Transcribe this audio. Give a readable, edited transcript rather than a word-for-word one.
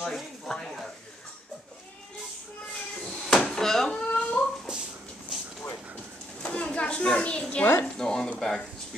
Like flying out here. Hello? Oh my gosh, not me again. What? No, on the back.